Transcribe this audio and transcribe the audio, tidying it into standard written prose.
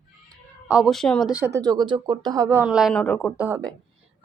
অবশ্যই আমাদের সাথে যোগাযোগ করতে হবে, অনলাইন অর্ডার করতে হবে।